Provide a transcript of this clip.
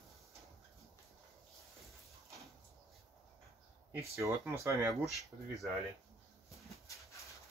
И все, вот мы с вами огурчик подвязали.